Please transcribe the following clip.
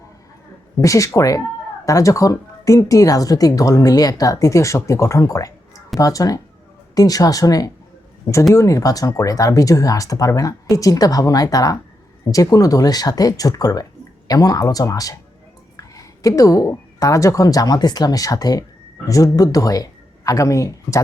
বিশেষ করে তারা যখন তিনটি রাজনৈতিক দল মিলে একটা তৃতীয় শক্তি গঠন করে, নির্বাচনে 300 আসনে যদিও নির্বাচন করে তারা বিজয়ী হয়ে আসতে পারবে না, এই চিন্তা ভাবনায় তারা যে কোনো দলের সাথে জোট করবে এমন আলোচনা আসে। কিন্তু তারা যখন জামাত ইসলামের সাথে জোটবদ্ধ হয়ে আগামী